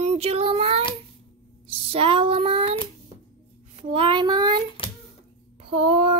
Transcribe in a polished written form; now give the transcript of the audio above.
Angelomon, Salamon, Flymon, Por.